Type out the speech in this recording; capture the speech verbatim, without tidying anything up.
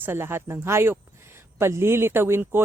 Sa lahat ng hayop. Palilitawin ko.